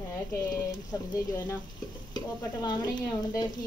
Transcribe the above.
है कि सब्ज़ी जो है ना वो पटवावनी है। हुण देखी।